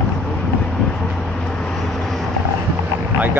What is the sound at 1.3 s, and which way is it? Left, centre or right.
Vehicle, centre.